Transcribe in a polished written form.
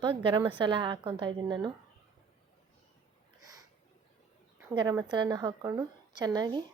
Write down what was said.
ಗರಂ ಮಸಾಲ ಹಾಕ್ಕೊತಾ ಇದ್ದೀನಿ ನಾನು. ಗರಂ ಮಸಾಲಾನ ಹಾಕ್ಕೊಂಡು ಚೆನ್ನಾಗಿ.